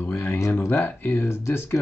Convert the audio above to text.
The way I handle that is